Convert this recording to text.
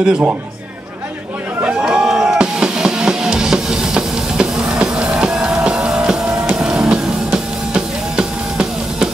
This one.